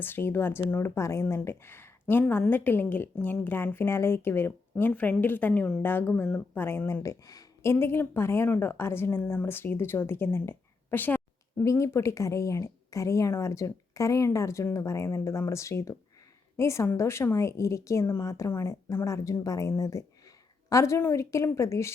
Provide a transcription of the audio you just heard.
ശ്രീതു അർജുനോട് പറയുന്നുണ്ട്. ഞാൻ വന്നിട്ടില്ലെങ്കിൽ ഞാൻ ഗ്രാൻഡ് ഫിനാലേക്ക് വരും, ഞാൻ ഫ്രണ്ടിൽ തന്നെ ഉണ്ടാകുമെന്നും പറയുന്നുണ്ട്. എന്തെങ്കിലും പറയാനുണ്ടോ അർജുൻ എന്ന് നമ്മുടെ ശ്രീതു ചോദിക്കുന്നുണ്ട്. പക്ഷേ വിങ്ങിപ്പൊട്ടി കരയാണ്. കരയാണോ അർജുൻ? കരയണ്ട അർജുൻ എന്ന് പറയുന്നുണ്ട് നമ്മുടെ ശ്രീതു. നീ സന്തോഷമായി ഇരിക്കുകയെന്ന് മാത്രമാണ് നമ്മുടെ അർജുൻ പറയുന്നത്. അർജുൻ ഒരിക്കലും പ്രതീക്ഷ.